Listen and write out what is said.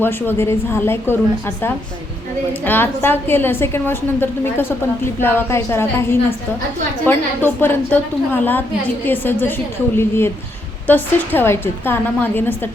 Wash वगैरे झालाय करून. आता आता केलं सेकंड वॉश नंतर तुम्ही कसं पण क्लिप लावा, काय करा, काही नसतं. पण तोपर्यंत तुम्हाला जी केस जशी ठेवलेली आहेत तसेच ठेवायचेत, कानामागे नसतं.